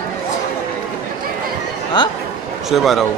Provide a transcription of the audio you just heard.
हाँ? Šebarau.